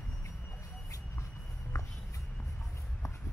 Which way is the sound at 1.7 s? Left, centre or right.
Left.